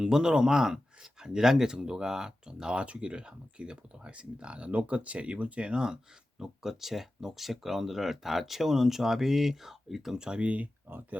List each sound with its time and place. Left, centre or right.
0.0 s speech: centre
2.8 s speech: right
6.4 s speech: centre
10.2 s speech: centre
10.9 s speech: right